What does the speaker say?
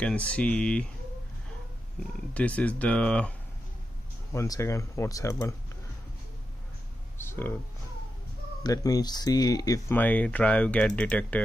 Can see this is the, one second, what's happened. So let me see if my drive get detected.